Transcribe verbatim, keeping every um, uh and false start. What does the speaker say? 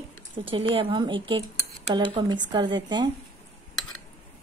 तो चलिए अब हम एक एक कलर को मिक्स कर देते हैं।